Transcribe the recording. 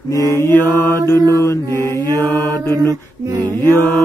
Nyeyɔdunu, nyeyɔdunu, nyeyɔ.